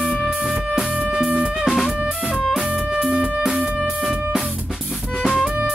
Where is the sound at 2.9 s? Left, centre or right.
Right.